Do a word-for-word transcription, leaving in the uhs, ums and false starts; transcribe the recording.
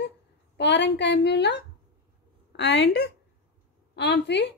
Parenchymula and amphi.